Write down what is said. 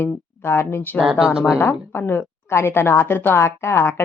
దారి నుంచి వెళ్తాం అనమాట. కానీ తను ఆతృత అక్క అక్కడ.